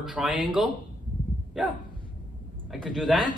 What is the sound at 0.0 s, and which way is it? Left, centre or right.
Speech, centre.